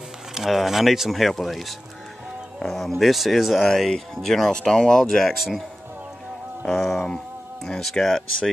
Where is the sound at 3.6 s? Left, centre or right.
Centre.